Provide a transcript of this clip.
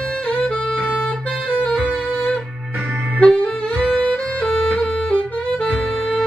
(no speech)